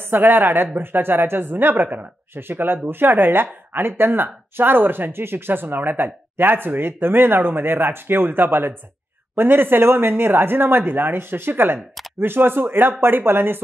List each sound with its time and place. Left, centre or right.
0.0 s speech: right